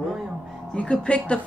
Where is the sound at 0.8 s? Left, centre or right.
Centre.